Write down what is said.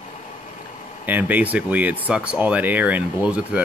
And basically it sucks all that air and blows it through that